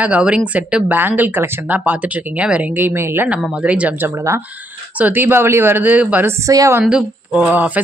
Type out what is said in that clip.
Covering set bangle collection தான் பார்த்துட்ருக்கீங்க. வேறு எங்கேயுமே இல்லை, நம்ம மதுரை ஜம்ஜம்ல தான். ஸோ தீபாவளி வருது, வரிசையாக வந்து.